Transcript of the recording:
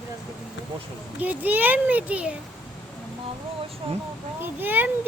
Boş ver. Gideyim mi diye. Mavro şu an orada. Gideyim.